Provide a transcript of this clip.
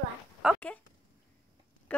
Okay.